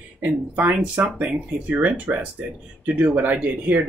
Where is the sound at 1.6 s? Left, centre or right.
Right.